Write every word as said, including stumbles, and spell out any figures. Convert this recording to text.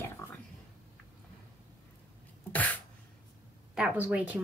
Get on. That was way too